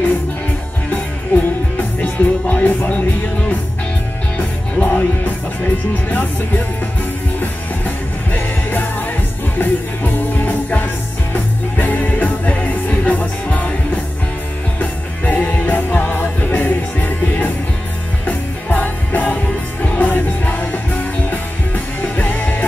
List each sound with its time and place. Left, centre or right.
1.3 s music: left
4.4 s music: left
14.8 s music: left